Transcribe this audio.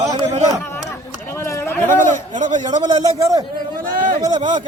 എടമല, എടമല എല്ലാം കേറ്. എടമല വാ.